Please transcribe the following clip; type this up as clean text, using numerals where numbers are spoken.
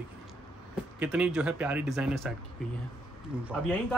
कितनी जो है प्यारी डिजाइनें सेट की गई हैं। अब यहीं का।